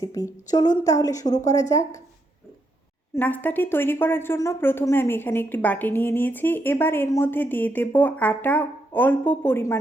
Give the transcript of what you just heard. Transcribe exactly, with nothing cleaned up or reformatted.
চলুন তাহলে শুরু করা যাক। নাস্তাটি তৈরি করার জন্য প্রথমে আমি এখানে একটি বাটি নিয়ে নিয়েছি। এবার এর মধ্যে দিয়ে দেব আটা, অল্প পরিমাণ।